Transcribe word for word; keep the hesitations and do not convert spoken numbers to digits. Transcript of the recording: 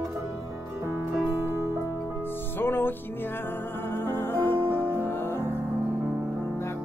その日にゃ。